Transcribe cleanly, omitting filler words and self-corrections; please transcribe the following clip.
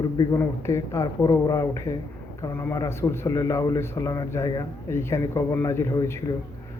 মুরব্বিগণ উঠতে, তারপরও ওরা ওঠে, কারণ আমার রাসূল সাল্লাল্লাহু আলাইহি সাল্লামের জায়গা, এইখানে কবর নাজিল হয়েছিল।